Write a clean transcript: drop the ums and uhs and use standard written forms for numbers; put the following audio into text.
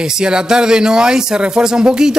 Si a la tarde no hay, se refuerza un poquito.